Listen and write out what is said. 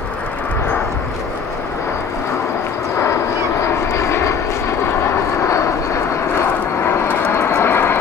(no speech)